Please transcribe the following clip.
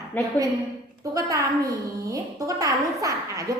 ใน จะเป็นตุ๊กตาหมี ตุ๊กตารูปสัตว์อ่ะยก